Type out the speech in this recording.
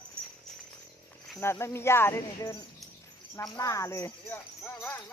ขนาดไม่มีหญ้าด้วยนี่เดินนำหน้าเลย มามา